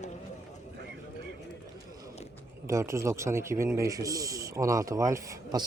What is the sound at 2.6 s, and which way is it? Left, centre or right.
A man's voice, centre.